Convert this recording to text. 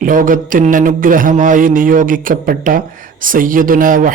ലോകത്തിനനുഗ്രഹമായി നിയോഗിക്കപ്പെട്ട സയ്യിദുനാ.